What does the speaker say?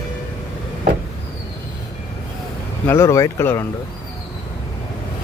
நல்ல ஒரு white colour உண்டு.